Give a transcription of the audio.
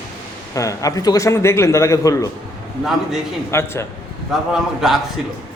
হ্যাঁ, আপনি চোখের সামনে দেখলেন দাদাকে ধরলো? না, আমি দেখিনি। আচ্ছা। তারপর আমাকে ডাকছিল।